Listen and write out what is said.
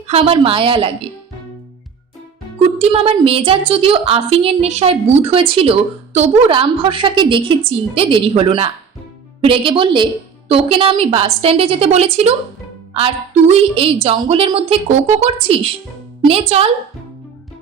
আমার মায়া লাগে। কুট্টি মামার মেজাজ যদিও আফিংয়ের নেশায় বুধ হয়েছিল, তবু রামভরসাকে দেখে চিনতে দেরি হলো না। রেগে বললে, তোকে না আমি বাস স্ট্যান্ডে যেতে বলেছিলুম, আর তুই এই জঙ্গলের মধ্যে কোকো করছিস? নে চল।